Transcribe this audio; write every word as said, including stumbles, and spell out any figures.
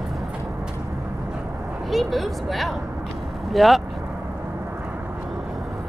He moves well. Yep.